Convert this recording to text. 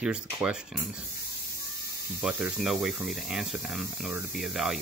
Here's the questions, but there's no way for me to answer them in order to be evaluated.